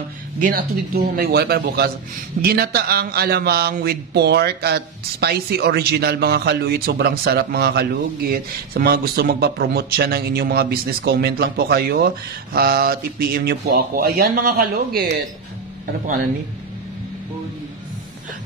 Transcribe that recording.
Ginato dito may wifi bukas. Ginataang alamang with pork at spicy original, mga kalugit. Sobrang sarap, mga kalugit. Sa mga gusto magpa-promote siya ng inyong mga business, comment lang po kayo. At i-PM nyo po ako. Ayan, mga kalugit. Ano pangalan ni?